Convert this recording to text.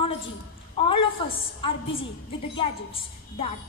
Technology. All of us are busy with the gadgets that